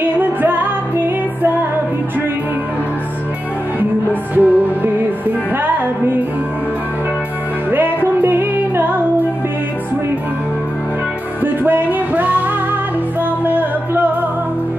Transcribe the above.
In the darkness of your dreams, you must only think of me. There can be no in between. But when your pride is on the floor,